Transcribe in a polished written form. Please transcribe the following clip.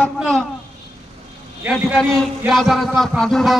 या ठिकाणी या आजाराचा प्रादुर्भाव.